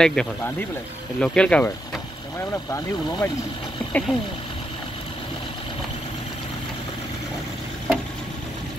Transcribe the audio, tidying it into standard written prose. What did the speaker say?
দেখোন। বান্ধি পেলাই। লোকেল কাবাৰ। মানে বান্ধি ওলমাই দিম।